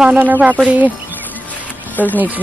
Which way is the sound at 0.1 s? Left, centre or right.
Right.